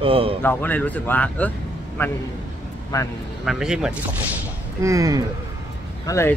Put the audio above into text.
เราก็เลยรู้สึกว่า เออมันไม่ใช่เหมือนที่ตกลงกันไว้ ก็เลย